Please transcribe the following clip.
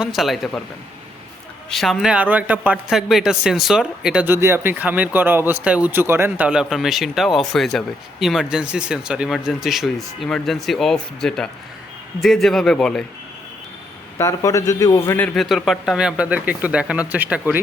চালাইতে পারবেন। সামনে আরও একটা পার্ট থাকবে, এটা সেন্সর। এটা যদি আপনি খামির করা অবস্থায় উঁচু করেন তাহলে আপনার মেশিনটা অফ হয়ে যাবে। Emergency sensor, emergency switch, emergency off, যেটা যে যেভাবে বলে। তারপরে যদি ওভেনের ভেতর পার্টটা আমি আপনাদেরকে একটু দেখানোর চেষ্টা করি।